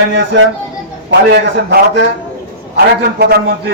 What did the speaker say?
নিয়েছেন, পালিয়ে গেছেন ভারতে। আরেকজন প্রধানমন্ত্রী।